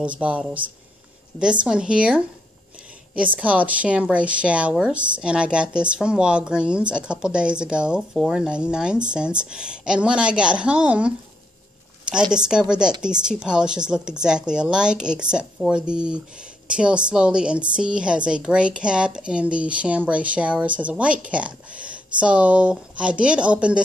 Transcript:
Those bottles. This one here is called Chambray Showers, and I got this from Walgreens a couple days ago for 99 cents. And when I got home, I discovered that these two polishes looked exactly alike, except for the Teal Slowly and See has a gray cap and the Chambray Showers has a white cap. So I did open this.